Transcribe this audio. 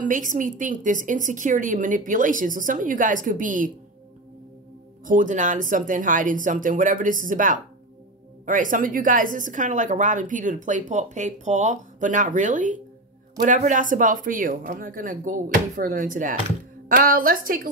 Makes me think this insecurity and manipulation. So some of you guys could be holding on to something, hiding something, whatever this is about. All right, some of you guys, this is kind of like a robbing Peter to pay Paul, but not really. Whatever that's about for you. I'm not going to go any further into that. Let's take a